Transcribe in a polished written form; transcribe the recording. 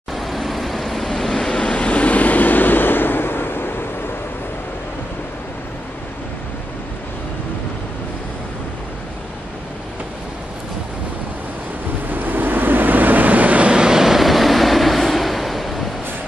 (no speech)